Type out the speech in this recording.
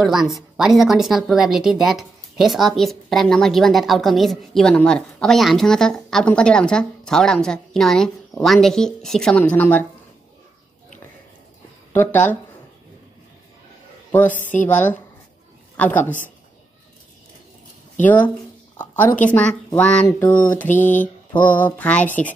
Once. What is the conditional probability that face of is prime number given that outcome is even number? अब यहाँ हामीसँग त outcome कतिवटा हुन्छ? छवटा हुन्छ, किनभने 1देखि 6सम्म हुन्छ number. Total possible outcomes यो अरू केसमा 1, 2, 3, 4, 5, 6।